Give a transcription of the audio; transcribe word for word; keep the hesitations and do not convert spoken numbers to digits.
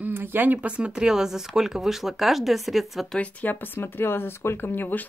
Я не посмотрела, за сколько вышло каждое средство, то есть я посмотрела, за сколько мне вышло.